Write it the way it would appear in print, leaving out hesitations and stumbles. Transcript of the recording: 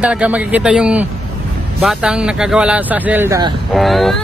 Talaga makikita yung batang nakagawala sa selda.